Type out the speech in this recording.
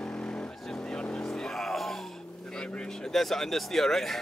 That's just the understeer. Wow. The vibration. That's an understeer, right?